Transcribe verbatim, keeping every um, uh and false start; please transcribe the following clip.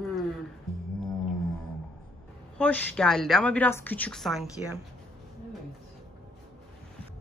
Hoş geldi ama biraz küçük sanki. Evet.